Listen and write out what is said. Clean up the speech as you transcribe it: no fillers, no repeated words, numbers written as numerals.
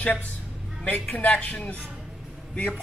Make connections, be a